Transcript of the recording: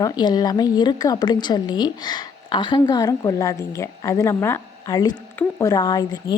எல்லாமே இருக்குது அப்படின்னு சொல்லி அகங்காரம் கொள்ளாதீங்க. அது நம்மளை அழிக்கும் ஒரு ஆயுதமே.